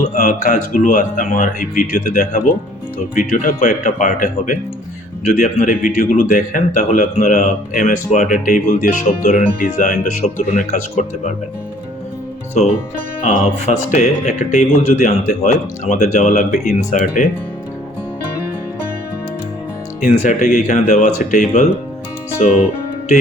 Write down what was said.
কাজগুলো আমার এই ভিডিওতে দেখাবো। তো ভিডিওটা কয়েকটা পার্টে হবে। যদি আপনারা এই ভিডিওগুলো দেখেন, তাহলে আপনারা এমএস ওয়ার্ডের টেবিল দিয়ে সব ধরনের ডিজাইন বা সব ধরনের কাজ করতে পারবেন। সো ফার্স্টে একটা টেবিল যদি আনতে হয়, আমাদের যাওয়া লাগবে ইনসার্টে। ইনসার্টে গিয়ে এখানে দেওয়া আছে টেবিল। সো